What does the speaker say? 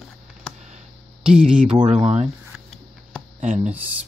DD Borderline, and it's